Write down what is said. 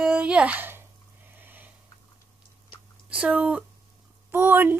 Yeah. So 4 and